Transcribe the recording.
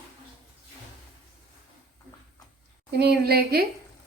ഇനി ഇതിലേക്ക്